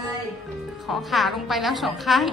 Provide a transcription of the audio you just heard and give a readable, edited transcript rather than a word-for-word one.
ขอขาลงไปแล้วสองข้าง